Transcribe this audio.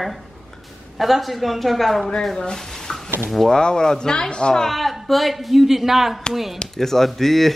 I thought you was going to jump out over there though. Why would I jump Nice try, but you did not win. Yes, I did.